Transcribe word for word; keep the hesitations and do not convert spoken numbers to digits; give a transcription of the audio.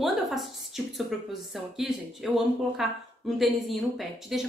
Quando eu faço esse tipo de sobreposição aqui, gente, eu amo colocar um tênisinho no pé. Te deixa